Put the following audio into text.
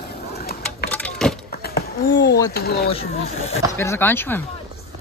О, это было очень близко. Теперь заканчиваем.